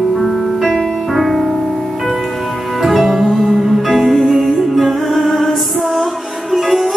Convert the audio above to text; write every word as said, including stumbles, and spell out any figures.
겁이 나서.